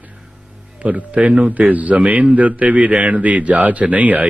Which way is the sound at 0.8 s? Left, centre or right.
Right.